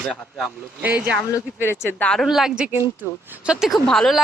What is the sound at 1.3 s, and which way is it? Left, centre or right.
Speech, left.